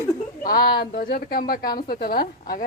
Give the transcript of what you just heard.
ಆ ಧ್ವಜದ ಕಂಬ ಕಾಣಿಸ್ತೈತಲ್ಲ, ಆಗ.